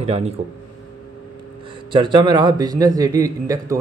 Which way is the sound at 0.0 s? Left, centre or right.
Right.